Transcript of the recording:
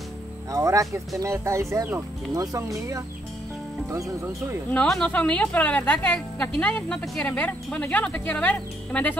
Ahora que usted me está diciendo que no son míos, entonces son suyos. No, no son míos, pero la verdad que aquí nadie no te quieren ver. Bueno, yo no te quiero ver. Que me andes.